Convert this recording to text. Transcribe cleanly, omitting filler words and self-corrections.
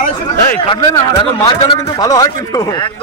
এই কাটলে না, দেখো মাছ যেন কিন্তু ভালো হয় কিন্তু।